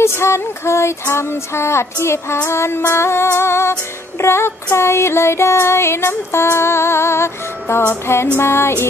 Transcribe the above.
ฉันเคยทำชาติที่ผ่านมา รักใครเลยได้น้ำตา ตอบแทนมาอีก